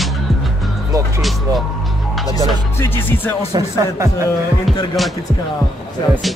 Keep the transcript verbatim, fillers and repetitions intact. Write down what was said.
Vlog číslo Číslo tři tisíce osm set uh, intergalaktická.